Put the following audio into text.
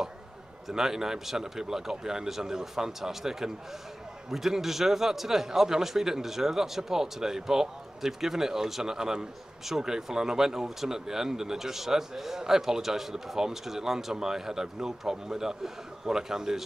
The 99% of people that got behind us, and they were fantastic, and we didn't deserve that today. I'll be honest, we didn't deserve that support today, but they've given it us, and I'm so grateful. And I went over to them at the end and I just said, I apologise for the performance because it lands on my head. I've no problem with that. What I can do is